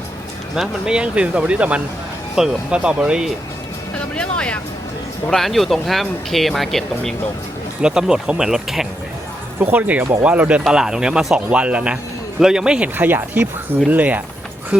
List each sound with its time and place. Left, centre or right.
0.5 s speech: centre
3.9 s speech: centre
5.3 s speech: centre
7.8 s speech: centre
9.6 s speech: centre
13.0 s speech: right